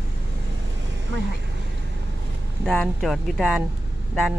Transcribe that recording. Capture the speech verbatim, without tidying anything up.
ไม่ให้ ดานจอดอยู่ดานดาน